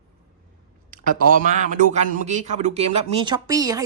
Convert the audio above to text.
ต่อมามาดูกันเมื่อกี้เข้าไปดูเกมแล้วมี Shopee ให้